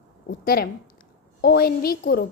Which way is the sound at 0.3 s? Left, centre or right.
Left.